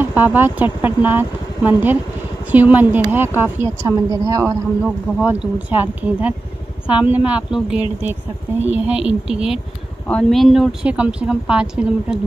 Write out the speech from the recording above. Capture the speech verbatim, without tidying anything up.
बाबा चटपटनाथ मंदिर शिव मंदिर है, काफ़ी अच्छा मंदिर है और हम लोग बहुत दूर से आ रखे इधर। सामने में आप लोग गेट देख सकते हैं, यह है एंट्री गेट और मेन रोड से कम से कम पाँच किलोमीटर दूर।